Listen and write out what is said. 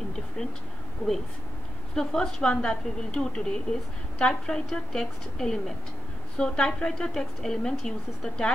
In different ways. So the first one that we will do today is typewriter text element. So typewriter text element uses the tag.